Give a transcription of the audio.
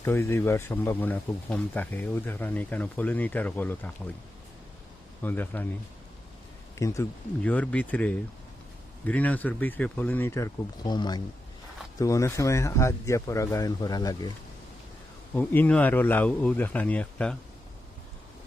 অই যাইবার সম্ভাবনা খুব কম থাকে। অউ দেখরানি ইখানো পলিনেটর অকলও থাকইন। অউ দেখরানি। কিন্তু ইয়র ভিতরে, গ্রিন হাউসর ভিতরে পলিনেটর খুব কম আইন। তো অনেক সময় হাত দিয়া পরাগায়ন করা লাগে। অউ ইনো আরো লাউ, অউ দেখরানি একটা।